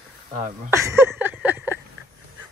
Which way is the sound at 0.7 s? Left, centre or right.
Centre.